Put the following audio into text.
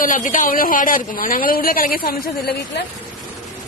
அப்படிதான் அவ்வளவு ஹார்டா இருக்குமா? நாங்களும் உருளைக்கிழங்கு சமைச்சது இல்ல வீட்டுல.